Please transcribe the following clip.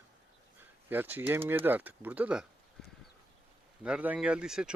Gerçi yem yedi artık burada da. Nereden geldiyse çok.